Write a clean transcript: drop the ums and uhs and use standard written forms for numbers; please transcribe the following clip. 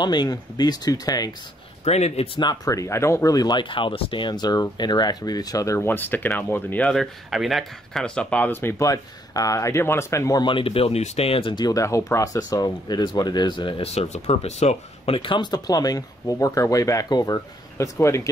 Plumbing these two tanks. Granted, it's not pretty. I don't really like how the stands are interacting with each other, one sticking out more than the other. I mean, that kind of stuff bothers me, but I didn't want to spend more money to build new stands and deal with that whole process, so it is what it is, and it serves a purpose. So when it comes to plumbing, we'll work our way back over. Let's go ahead and get